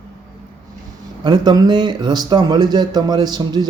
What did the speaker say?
અને તમને રસ્તા મળી જાય, તમારે સમજી.